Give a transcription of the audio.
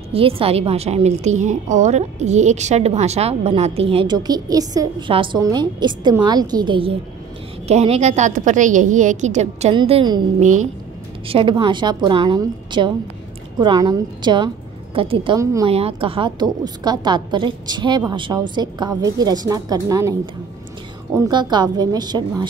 ये सारी भाषाएं मिलती हैं और ये एक षड भाषा बनाती हैं जो कि इस रासों में इस्तेमाल की गई है। कहने का तात्पर्य यही है कि जब चंद में षड भाषा पुराणम च कथितम मया कहा तो उसका तात्पर्य छह भाषाओं से काव्य की रचना करना नहीं था। उनका काव्य में षड भाषा।